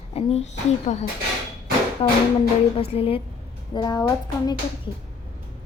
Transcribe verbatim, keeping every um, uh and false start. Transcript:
आणि ही पहा, पाहुणे मंडळी बसलेले आहेत. जरा आवाज कमी कर की.